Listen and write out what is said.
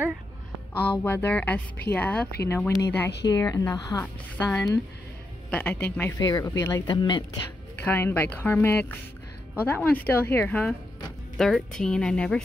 All weather SPF. You know we need that here in the hot sun. But I think my favorite would be like the mint kind by Carmex. Oh, that one's still here, huh? 13. I never